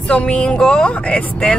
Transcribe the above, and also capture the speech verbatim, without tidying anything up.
Domingo, este,